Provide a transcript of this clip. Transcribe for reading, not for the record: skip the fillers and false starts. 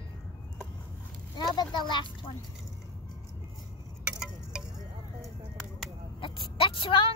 Now but the last one. That's wrong.